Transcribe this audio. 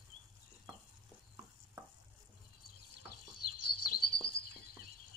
(no speech)